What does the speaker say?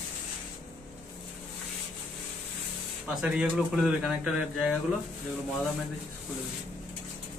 পাশের ইয়েগুলো খুলে দেবে, কানেক্টরের জায়গাগুলো যেগুলো ময়লা মেরে খুলে দেবে।